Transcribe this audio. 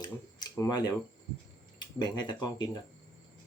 ผมว่าเดี๋ยว แบ่งให้ตากล้องกินก่อน